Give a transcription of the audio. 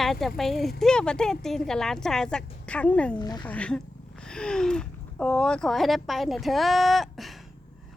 ยายจะไปเที่ยวประเทศจีนกับหลานชายสักครั้งหนึ่งนะคะ โอ้ยขอให้ได้ไปหน่อยเถอะ